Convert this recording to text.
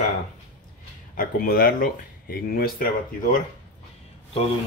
A acomodarlo en nuestra batidora. Todo.